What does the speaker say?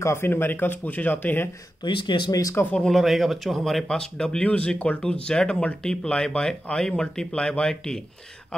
काफ़ी न्यूमेरिकल्स पूछे जाते हैं। तो इस केस में इसका फॉर्मूला रहेगा बच्चों हमारे पास W is equal to Z multiply by I multiply by T। अब